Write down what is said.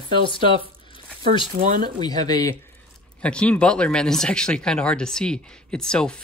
NFL stuff. First one, we have a Hakeem Butler. Man, this is actually kind of hard to see. It's so